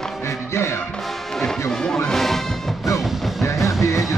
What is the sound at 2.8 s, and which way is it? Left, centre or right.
Music, left.